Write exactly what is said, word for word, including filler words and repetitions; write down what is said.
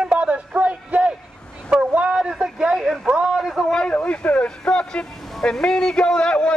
By the strait gate, for wide is the gate and broad is the way that leads to destruction, and many go that way.